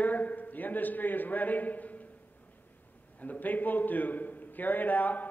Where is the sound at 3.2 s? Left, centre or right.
Left.